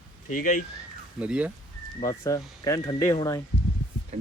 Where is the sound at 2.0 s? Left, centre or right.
Centre.